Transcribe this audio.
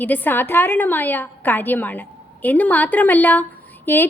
ഇത് സാധാരണമായ കാര്യമാണ്. എന്നു മാത്രമല്ല,